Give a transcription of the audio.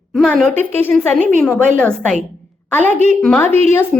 మా నోటిఫికేషన్స్ అన్ని మీ మొబైల్లో వస్తాయి. అలాగే మా వీడియోస్.